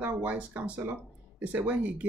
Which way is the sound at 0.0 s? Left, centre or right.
Right.